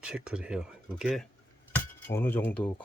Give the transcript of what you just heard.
체크를 해요. 이게 어느 정도.